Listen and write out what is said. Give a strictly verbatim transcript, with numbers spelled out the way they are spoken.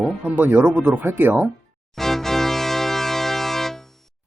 한번 열어보도록 할게요.